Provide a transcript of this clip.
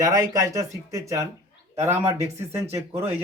যারা এই কাজটা শিখতে চান তারা আমার ডেসক্রিপশন চেক করো। এই যে।